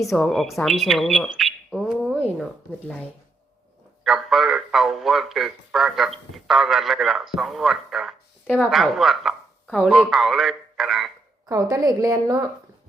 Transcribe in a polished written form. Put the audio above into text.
2 ออก 32 เนาะ โอ้ยเนาะ งึดหลาย กับเบอร์เขาว่าถือว่ากันต่อกันเลยล่ะ สองงวดกะ แต่ว่าเขา สามงวดล่ะ เขาเลข เขาเลยขนาด เขาแต่เลขแล่นเนาะ